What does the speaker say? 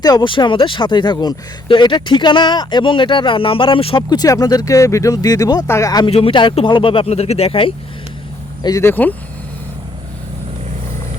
অবশ্যই আমাদের সাথেই থাকুন। তো এটা ঠিকানা এবং এটার নাম্বার আমি সব কিছু আপনাদেরকে ভিডিও দিয়ে দিব। তা আমি জমিটা আরেকটু ভালোভাবে আপনাদেরকে দেখাই। এই যে দেখুন।